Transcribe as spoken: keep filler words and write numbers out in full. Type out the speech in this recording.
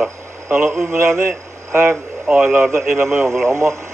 Yəni ümrəni hər aylarda eləmək olur, amma.